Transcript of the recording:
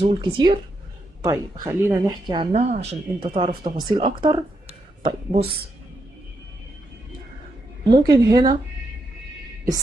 كتير. طيب خلينا نحكي عنها عشان انت تعرف تفاصيل أكتر. طيب بص، ممكن هنا.